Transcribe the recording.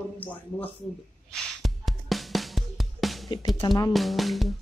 Não afunda. Pepe tá mamando.